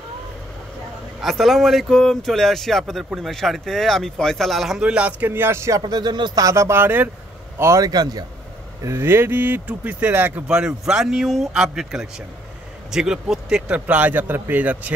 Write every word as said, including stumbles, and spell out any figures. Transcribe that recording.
আসসালামু আলাইকুম, চলে আসছি আপনাদের পূর্ণিমার শাড়িতে। আমি ফয়সাল। আলহামদুলিল্লাহ আজকে নিয়ে আসছি আপনাদের জন্য সাদাবাহারের organza ready to পিসের একবারে brand new update collection, যেগুলো প্রত্যেকটা প্রাইস আপনারা পেয়ে যাচ্ছেন।